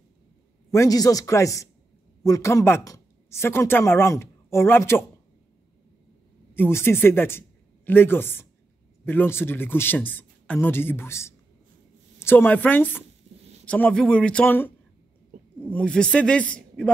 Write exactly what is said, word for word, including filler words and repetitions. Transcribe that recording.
When Jesus Christ will come back second time around or rapture, he will still say that Lagos belongs to the Lagosians and not the Igbos. So my friends, some of you will return. If you see this, you might.